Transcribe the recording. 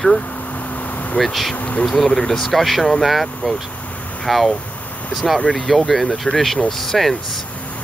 Which there was a little bit of a discussion on that about how it's not really yoga in the traditional sense.